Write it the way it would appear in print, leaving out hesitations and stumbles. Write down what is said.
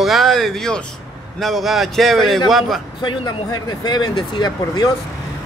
Abogada de Dios, una abogada chévere, guapa. Soy una mujer de fe, bendecida por Dios.